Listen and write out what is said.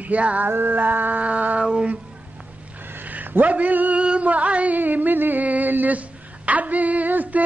يا الله. وبالمؤمن لس.